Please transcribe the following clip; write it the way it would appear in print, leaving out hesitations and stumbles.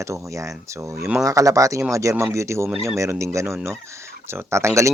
To. Yan. So, yung mga kalapati nyo, mga German Beauty Homer nyo, meron din ganun, no? So, tatanggalin.